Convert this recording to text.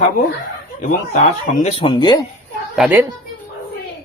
খাবো এবং তার সঙ্গে সঙ্গে তাদের।